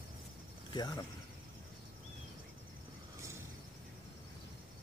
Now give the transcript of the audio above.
Got him.